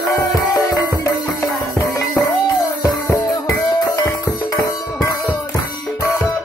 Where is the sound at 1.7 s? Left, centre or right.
Left.